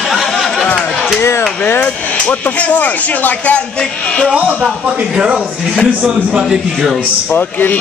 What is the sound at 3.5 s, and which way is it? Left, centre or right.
Speech, centre.